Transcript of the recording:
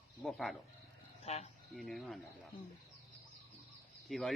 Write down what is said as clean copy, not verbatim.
บ่พลาดหรอก ค่ะ นี่แน่นอนหลัก ที่ว่า